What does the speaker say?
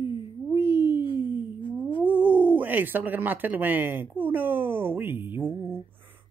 Wee, woo. Hey, stop looking at my tiddlywink. Woo, no, wee, woo.